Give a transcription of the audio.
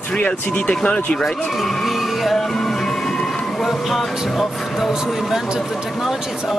3LCD technology, right? Absolutely. We were part of those who invented the technology. It's our